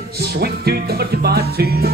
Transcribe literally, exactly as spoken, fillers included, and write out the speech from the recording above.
Swing two, come two by two.